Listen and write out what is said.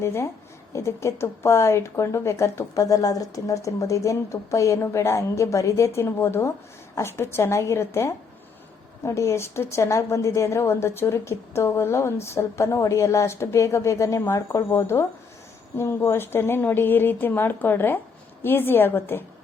ಇದೆ. ಇದಕ್ಕೆ ತುಪ್ಪ ಇಟ್ಕೊಂಡು ಬೇಕಾದ್ರೆ ತುಪ್ಪದಲ್ಲಾದರೂ ತಿನ್ನೋರು ತಿನ್ಬೋದು. ಇದೇನು ತುಪ್ಪ ಏನು ಬೇಡ, ಹಂಗೆ ಬರಿದೇ ತಿನ್ಬೋದು, ಅಷ್ಟು ಚೆನ್ನಾಗಿರುತ್ತೆ. ನೋಡಿ ಎಷ್ಟು ಚೆನ್ನಾಗಿ ಬಂದಿದೆ ಅಂದರೆ ಒಂದು ಚೂರು ಕಿತ್ತೋಗಲ್ಲ, ಒಂದು ಸ್ವಲ್ಪನೂ ಒಡೆಯಲ್ಲ, ಅಷ್ಟು ಬೇಗ ಬೇಗನೆ ಮಾಡ್ಕೊಳ್ಬೋದು. ನಿಮಗೂ ಅಷ್ಟೇ ನೋಡಿ, ಈ ರೀತಿ ಮಾಡಿಕೊಂಡ್ರೆ ಈಸಿ ಆಗುತ್ತೆ.